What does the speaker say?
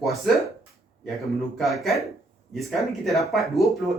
Kuasa yang akan menukarkan. Ya, sekarang ni kita dapat 26.